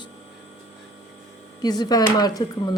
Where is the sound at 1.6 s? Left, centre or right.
Centre.